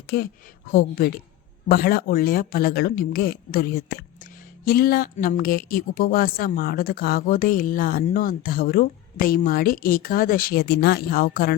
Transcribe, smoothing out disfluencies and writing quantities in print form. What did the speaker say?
ಹೋಗಬೇಡಿ. ಬಹಳ ಒಳ್ಳೆಯ ಫಲಗಳು ನಿಮಗೆ ದೊರೆಯುತ್ತೆ. ಇಲ್ಲ, ನಮಗೆ ಈ ಉಪವಾಸ ಮಾಡೋದಕ್ಕಾಗೋದೇ ಇಲ್ಲ ಅನ್ನೋ ಅಂತಹವರು ದಯಮಾಡಿ ಏಕಾದಶಿಯ ದಿನ ಯಾವ ಕಾರಣ.